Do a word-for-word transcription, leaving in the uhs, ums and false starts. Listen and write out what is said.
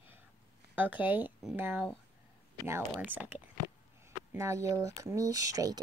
Okay, now, now one second. Now you look me straight.